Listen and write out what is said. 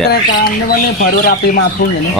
Rekan ini baru rapi mabung ini.